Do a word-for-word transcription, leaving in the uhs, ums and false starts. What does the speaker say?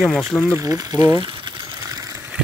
মসলন্দপুর পুরো।